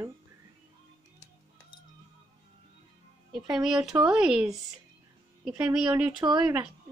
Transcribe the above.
You're playing with your toys. You're playing with your new toy,